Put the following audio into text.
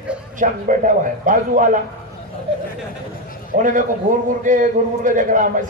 शख्स बैठा हुआ है बाजू वाला, उन्हें मेरे को घूर घूर के, घूर घूर के देख रहा। मैं।